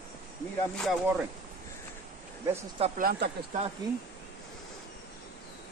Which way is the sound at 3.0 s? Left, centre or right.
Right.